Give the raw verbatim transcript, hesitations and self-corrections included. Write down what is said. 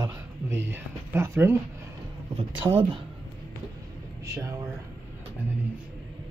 The bathroom with a tub, shower, amenities.